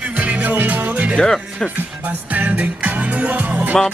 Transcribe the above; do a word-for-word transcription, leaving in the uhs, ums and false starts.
Girl. Mom.